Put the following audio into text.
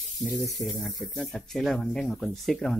மிருகசீரிட நட்சத்திரம். தற்செயலாக வந்து எங்களுக்கு கொஞ்சம் சீக்கிரம்.